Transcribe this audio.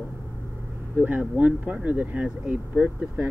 Who have one partner that has a birth defect.